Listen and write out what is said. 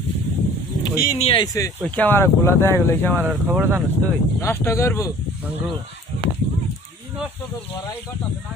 কি নিয়ে আইছে? ওই ক্যামেরা গুলা দেখা গেল, এই ক্যামেরার খবর জানিস তুই? নষ্ট করবো। মাঙ্গু। নষ্ট করবো।